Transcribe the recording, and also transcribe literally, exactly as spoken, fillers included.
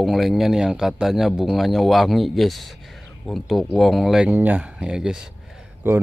Wonglengnya nih yang katanya bunganya wangi guys, untuk wonglengnya ya guys.